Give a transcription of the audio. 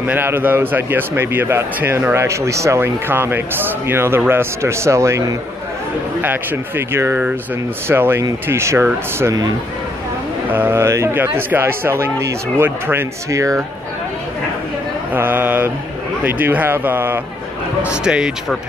And out of those, I'd guess maybe about 10 are actually selling comics. You know, the rest are selling action figures and selling t-shirts, and you've got this guy selling these wood prints here. They do have a stage for